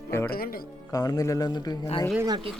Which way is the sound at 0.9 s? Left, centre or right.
Left.